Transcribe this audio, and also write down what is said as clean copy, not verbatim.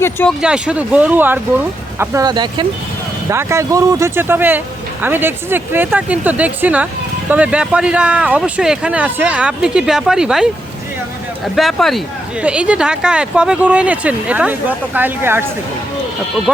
চোখ যায় শুধু গরু আর গরু। আপনারা দেখেন ঢাকায় গরু উঠেছে, তবে আমি দেখছি যে ক্রেতা কিন্তু দেখছি না, তবে ব্যাপারীরা অবশ্যই এখানে আছে। আপনি কি ব্যাপারী ভাই? ব্যাপারী। তো এই যে ঢাকায় কবে গরু এনেছেন এটা? আমি গতকালকে আসছি।